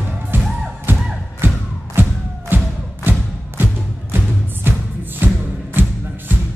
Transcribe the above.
Stupid children like sheep.